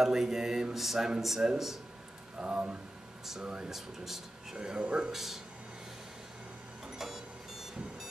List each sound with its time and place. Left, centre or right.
0.0 s speech: centre
2.4 s speech: right
3.7 s speech: centre
4.6 s speech: right
5.1 s speech: centre